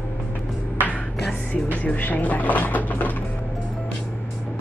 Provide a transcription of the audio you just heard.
加少少 shading。